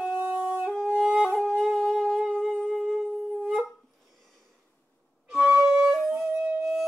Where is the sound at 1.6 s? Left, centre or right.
Centre.